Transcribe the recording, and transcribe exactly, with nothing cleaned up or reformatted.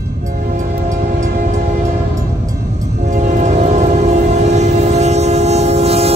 (no speech)